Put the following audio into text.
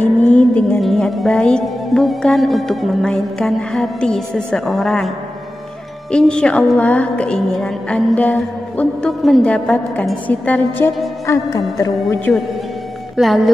Ini dengan niat baik, bukan untuk memainkan hati seseorang. Insya Allah keinginan Anda untuk mendapatkan si target akan terwujud. Lalu.